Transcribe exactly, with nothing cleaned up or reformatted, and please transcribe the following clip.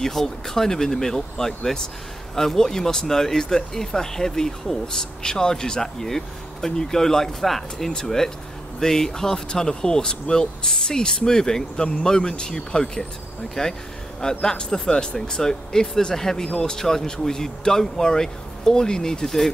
You hold it kind of in the middle like this. And what you must know is that if a heavy horse charges at you and you go like that into it, the half a ton of horse will cease moving the moment you poke it, okay? Uh, that's the first thing. So if there's a heavy horse charging towards you, don't worry. All you need to do